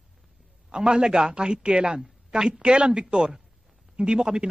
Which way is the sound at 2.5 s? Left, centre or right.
Right.